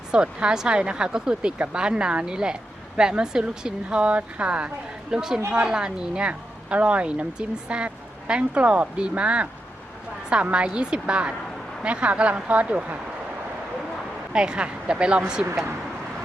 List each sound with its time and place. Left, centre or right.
0.1 s speech: centre
5.1 s speech: centre
14.3 s speech: centre